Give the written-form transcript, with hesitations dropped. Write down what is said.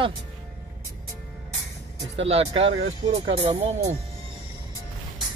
Esta es la carga, es puro cardamomo.